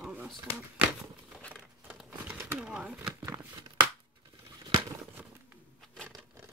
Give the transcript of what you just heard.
All messed up. I don't know why.